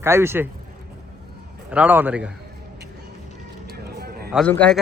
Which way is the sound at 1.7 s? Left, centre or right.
Centre.